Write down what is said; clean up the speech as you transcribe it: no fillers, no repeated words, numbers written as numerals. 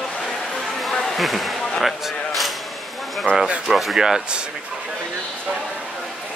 Alright. What else we got?